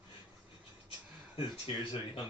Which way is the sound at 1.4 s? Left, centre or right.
Left.